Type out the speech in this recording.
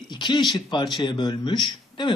İki eşit parçaya bölmüş, değil mi?